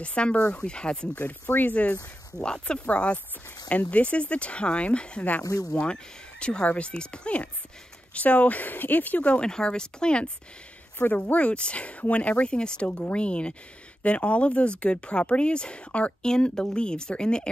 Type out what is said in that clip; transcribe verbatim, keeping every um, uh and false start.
December. We've had some good freezes, lots of frosts, and this is the time that we want to harvest these plants. So if you go and harvest plants for the roots when everything is still green, then all of those good properties are in the leaves. They're in the